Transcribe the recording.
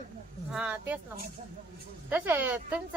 हा, तेच ना मग. तसे तुमचं.